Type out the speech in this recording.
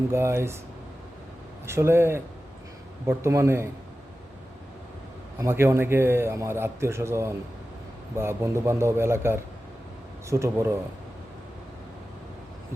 Guys, আসলে বর্তমানে আমাকে অনেকে আমার আত্মীয় স্বজন বা বন্ধু বান্ধব, এলাকার ছোট বড়।